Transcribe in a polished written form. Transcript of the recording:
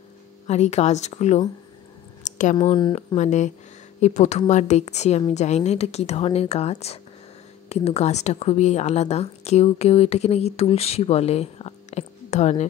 আর এই গাছগুলো কেমন, মানে এই প্রথমবার দেখছি, আমি জানি না এটা কী ধরনের গাছ, কিন্তু গাছটা খুবই আলাদা। কেউ কেউ এটাকে নাকি তুলসী বলে এক ধরনের।